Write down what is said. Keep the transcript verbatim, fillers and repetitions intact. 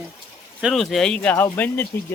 શરૂ છે, હજી કાંઈ હાવ બંધ નથી થઈ ગયો.